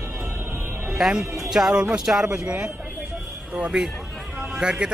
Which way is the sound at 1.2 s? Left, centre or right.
Right.